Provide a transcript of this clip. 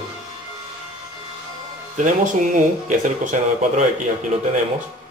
Tenemos un u, que es el coseno de 4x, aquí lo tenemos.